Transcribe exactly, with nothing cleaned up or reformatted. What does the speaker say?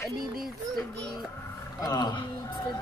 And he needs to be. And he needs to.